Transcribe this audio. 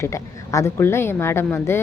விட்டுட்டேன். அதுக்குள்ளே என் மேடம் வந்து.